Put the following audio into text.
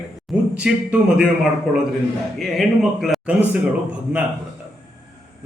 ಮುಚ್ಚಿಟ್ಟು ಮದುವೆ ಮಾಡ್ಕೊಳ್ಳೋದ್ರಿಂದಾಗಿ ಹೆಣ್ಣು ಮಕ್ಕಳ ಕನಸುಗಳು ಭಗ್ನ ಆಗ್ಬಿಡ್ತವೆ.